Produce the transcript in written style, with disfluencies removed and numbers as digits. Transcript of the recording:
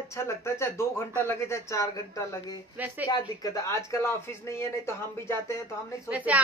अच्छा लगता है, चाहे 2 घंटा लगे चाहे 4 घंटा लगे। वैसे क्या दिक्कत है, आजकल ऑफिस नहीं है, नहीं तो हम भी जाते हैं तो हम नहीं सोचते। वैसे।